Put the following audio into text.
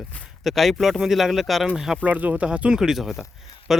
तर काही प्लॉटमध्ये लागलं, कारण हा प्लॉट जो होता हा चुनखडीचा होता.